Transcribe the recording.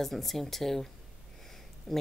Doesn't seem to.